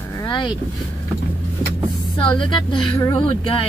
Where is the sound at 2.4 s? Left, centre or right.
Centre.